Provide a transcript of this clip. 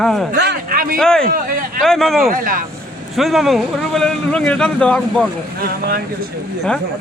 এই এই মামু, সুজিত মামু, ওর বলে লুঙ্গি টান দাও, আগুন। হ্যাঁ।